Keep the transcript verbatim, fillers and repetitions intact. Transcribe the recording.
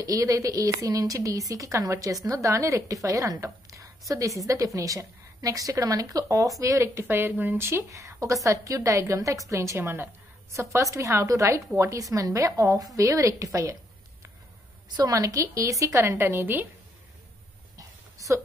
ఏదైతే ఏసీ నుంచి డీసీకి కన్వర్ట్ చేస్తుందో దాన్ని రెక్టిఫైయర్ అంటాం. So this is the definition. Next ఇక్కడ మనకి half wave rectifier గురించి ఒక సర్క్యూట్ డయాగ్రామ్తో ఎక్స్ప్లెయిన్ చేయమన్నారు. So first we have to write what is meant by half wave rectifier. So మనకి ఏసీ కరెంట్ అనేది సో.